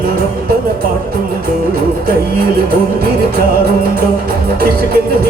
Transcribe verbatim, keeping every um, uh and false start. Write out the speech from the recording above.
ഒപ്പന പാട്ടുണ്ടോ? കയ്യിൽ മുന്തിരി ചാറുണ്ടോ? കിഷ്കിന്ധ.